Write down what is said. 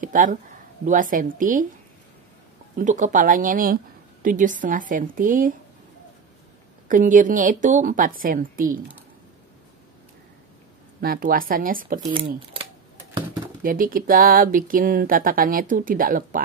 Sekitar 2 cm. Untuk kepalanya ini 7,5 cm. Kenjirnya itu 4 cm. Nah, tuasannya seperti ini. Jadi kita bikin tatakannya itu tidak lepas.